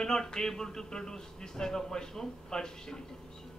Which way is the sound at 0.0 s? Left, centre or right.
Left.